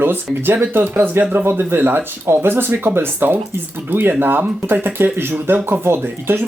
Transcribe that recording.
Gdzie by to teraz wiadro wody wylać? O, wezmę sobie cobblestone i zbuduję nam tutaj takie źródełko wody. I to